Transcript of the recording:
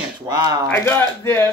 Wow. I got this.